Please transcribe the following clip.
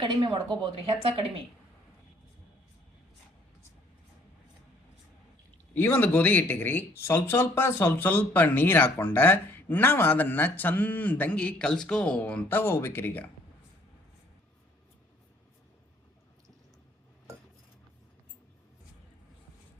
ಕಡಿಮೆ ಮಾಡ್ಕೋಬೋದ್ರಿ, ಹೆಚ್ಚ ಕಡಿಮೆ. ಈ ಒಂದು ಗೋಧಿ ಹಿಟ್ಟಿಗೆ ರೀ ಸ್ವಲ್ಪ ಸ್ವಲ್ಪ ಸ್ವಲ್ಪ ಸ್ವಲ್ಪ ನೀರು ಹಾಕೊಂಡ ನಾವು ಅದನ್ನು ಚಂದಂಗಿ ಕಲ್ಸ್ಕೊಂತ ಹೋಗ್ಬೇಕ್ರಿ ಈಗ.